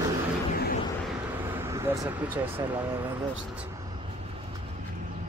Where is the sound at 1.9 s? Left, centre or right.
Centre.